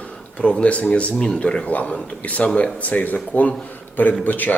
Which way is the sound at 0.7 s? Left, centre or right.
Left.